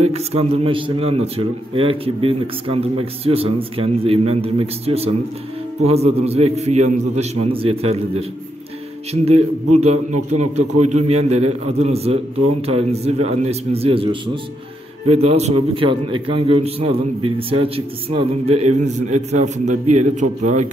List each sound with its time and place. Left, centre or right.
0.0 s a man's voice: right